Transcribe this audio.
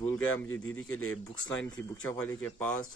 भूल गया, मुझे दीदी के लिए बुक्स लानी थी बुक शॉप वाले के पास।